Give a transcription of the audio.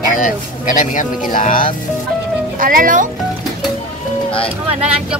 Đây, cái này mình ăn với cái lá. Lá lốt. Đây. Không mà nên ăn chung.